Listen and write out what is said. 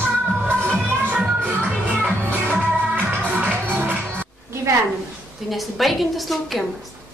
Gyvenimas – tai nesibaigiantis laukimas.